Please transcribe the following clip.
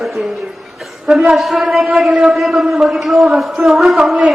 तर मी अष्टविनायकला गेले होते, तर मी बघितलं रस्ते एवढे चांगले.